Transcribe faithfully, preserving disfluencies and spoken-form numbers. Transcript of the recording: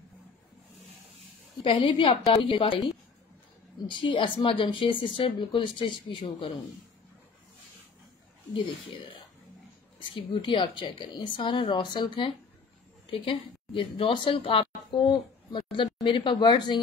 पहले भी आप पास जी अस्मा जमशेद सिस्टर बिल्कुल स्टिच भी शो करूँगी। ये देखिए ज़रा इसकी ब्यूटी आप चेक करें, ये सारा रॉ सिल्क है, ठीक है। ये रॉ सिल्क आपको मतलब मेरे पास वर्ड्स नहीं।